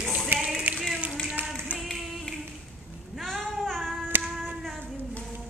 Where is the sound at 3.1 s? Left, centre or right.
Centre.